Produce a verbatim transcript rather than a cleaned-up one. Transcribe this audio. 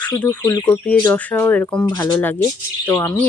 শুধু ফুলকপির রসাও এরকম ভালো লাগে। তো আমি।